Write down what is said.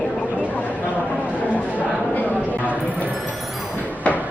다시.